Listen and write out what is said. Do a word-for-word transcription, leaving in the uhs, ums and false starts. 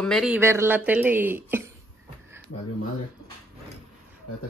Comer y ver la tele y... Valió madre. Ya.